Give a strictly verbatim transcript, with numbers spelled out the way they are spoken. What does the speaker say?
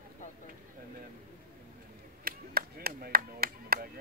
And then, and then Gina made a noise in the background.